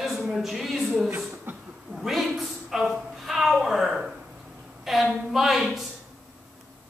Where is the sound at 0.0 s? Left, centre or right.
Centre.